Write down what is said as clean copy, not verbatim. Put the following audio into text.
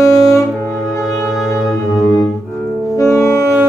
(no speech)